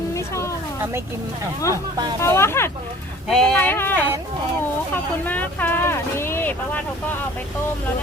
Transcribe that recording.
ไม่ชอบ เอาไม่กินอ่ะป้า ป้าวาดไม่เป็นไรค่ะ โอ้โหขอบคุณมากค่ะ นี่ป้าวาดเขาก็เอาไปต้มแล้ว